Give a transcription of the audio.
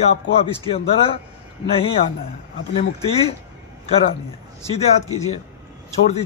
आपको अब इसके अंदर नहीं आना है, अपनी मुक्ति करानी है। सीधे हाथ कीजिए, छोड़ दीजिए।